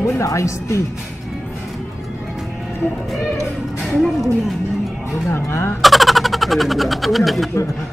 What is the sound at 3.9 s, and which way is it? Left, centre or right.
Speech, centre.